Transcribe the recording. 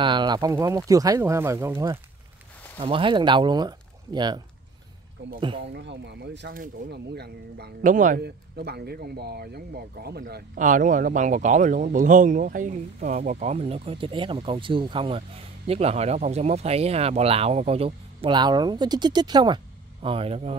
Là Phong Móc chưa thấy luôn ha bà con chú ha. Mới thấy lần đầu luôn á. Dạ. Con bò con nó không mà mới 6 tháng tuổi mà muốn gần bằng. Đúng rồi. Nó bằng cái con bò giống bò cỏ mình rồi. À đúng rồi, nó bằng bò cỏ mình luôn, bự hơn nữa, thấy bò cỏ mình nó có chết ép mà còn xương không à. Nhất là hồi đó Phong Sáu Móc thấy bò Lào mà con chú. Bò Lào nó có chích chích chích không à. Rồi nó có.